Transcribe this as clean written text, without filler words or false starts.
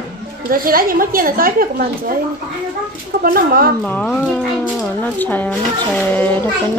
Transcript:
Giờ chị lấy gì mất tiền là coi phiếu của mình rồi. Có bao nhiêu mỏ? Mỏ nó chạy nó phải.